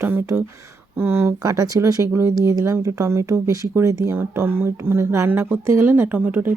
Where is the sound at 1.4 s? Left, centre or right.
Right.